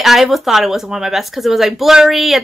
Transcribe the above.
I thought it was one of my best because it was like blurry and